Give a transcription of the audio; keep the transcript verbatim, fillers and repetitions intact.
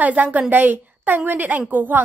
Thời gian gần đây, tài nguyên điện ảnh của Hoàng.